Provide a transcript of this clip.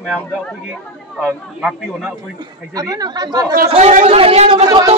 ꯃꯌꯥꯝꯗ ꯑꯩꯈꯣꯏꯒꯤ ꯉꯥꯛꯄꯤꯌꯣꯅ ꯑꯩꯈꯣꯏ ꯍꯥꯏꯖꯔꯤ꯫